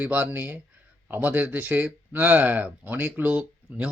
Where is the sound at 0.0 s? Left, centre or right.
Right.